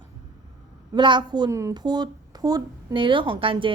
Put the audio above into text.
เวลาคุณพูดในเรื่องของการเจ